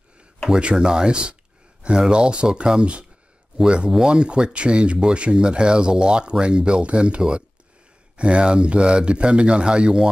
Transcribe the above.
which are nice. And it also comes with one quick change bushing that has a lock ring built into it. And depending on how you want